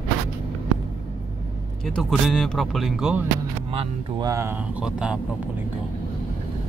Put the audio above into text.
Itu gunanya Probolinggo, MAN 2 Kota Probolinggo.